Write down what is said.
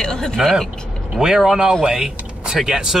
No, we're on our way to get some.